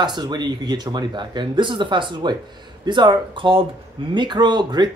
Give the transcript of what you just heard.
Fastest way that you could get your money back, and this is the fastest way. These are called Microgrids.